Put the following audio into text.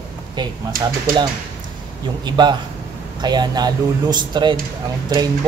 Okay, masabi ko lang, yung iba, kaya nalu-loose thread ang drain.